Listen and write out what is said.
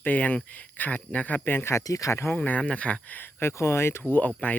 แปรงขัดนะคะ แปรงขัดที่ขัดห้องน้ำนะคะ ค่อยๆถูออกไป